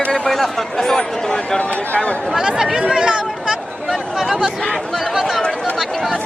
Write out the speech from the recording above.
वेगळे बैल असतात, कसं वाटतं तुम्हाला त्यांच्यावर, म्हणजे काय वाटतं? मला सगळीच बैल आवडतात, पण मनापासून बलमाच आवडतो, बाकी मला.